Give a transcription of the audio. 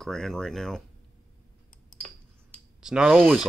Grand right now. It's not always